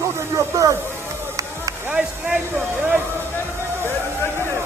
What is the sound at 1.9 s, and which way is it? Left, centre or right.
Speech, centre.